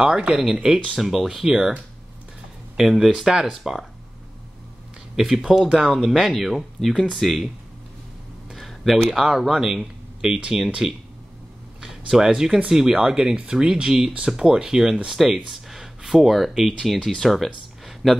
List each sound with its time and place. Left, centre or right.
0.0 s speech: centre
2.8 s speech: centre
5.1 s speech: centre
8.5 s a sound: centre
9.1 s speech: centre
11.8 s a sound: centre
12.6 s speech: centre